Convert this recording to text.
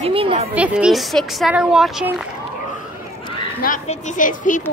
You mean the 56 that are watching? Not 56 people.